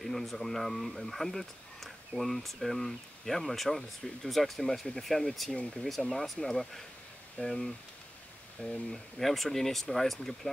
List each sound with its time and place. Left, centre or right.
0.0 s speech: centre
8.6 s speech: centre
8.9 s speech: centre